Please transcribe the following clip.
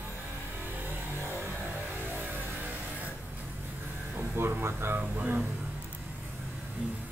Obor mata obor. Ini.